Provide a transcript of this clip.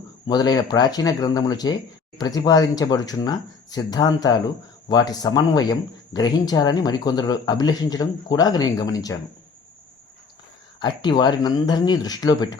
మొదలైన ప్రాచీన గ్రంథములచే ప్రతిపాదించబడుచున్న సిద్ధాంతాలు, వాటి సమన్వయం గ్రహించాలని మరికొందరు అభిలషించడం కూడా నేను గమనించాను. అట్టి వారినందరినీ దృష్టిలో పెట్టుకుని.